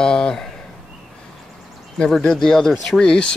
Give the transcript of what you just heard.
Never did the other three,